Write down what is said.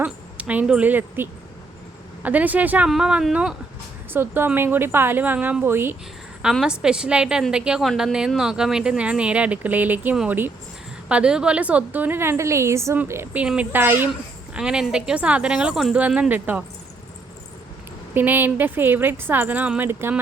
അതിന്റെ ഉള്ളിലെത്തി. അതിനുശേഷം അമ്മ വന്നു. സ്വത്തും അമ്മയും കൂടി പാല് വാങ്ങാൻ പോയി. അമ്മ സ്പെഷ്യലായിട്ട് എന്തൊക്കെയാണ് കൊണ്ടുവന്നതെന്ന് നോക്കാൻ വേണ്ടി ഞാൻ നേരെ അടുക്കളയിലേക്ക് ഓടി. അപ്പം അതുപോലെ സ്വത്തുവിന് 2 ലേസും പിന്നെ മിഠായിയും അങ്ങനെ എന്തൊക്കെയോ സാധനങ്ങൾ കൊണ്ടുവന്നിട്ടുണ്ട് കേട്ടോ. പിന്നെ എന്റെ ഫേവറേറ്റ് സാധനം അമ്മ എടുക്കാൻ.